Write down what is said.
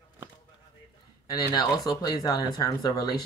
And then that also plays out in terms of relationships.